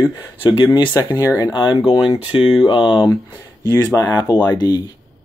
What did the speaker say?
So give me a second here, and I'm going to use my Apple ID.